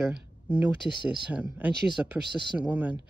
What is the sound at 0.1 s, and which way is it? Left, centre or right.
Speech, centre.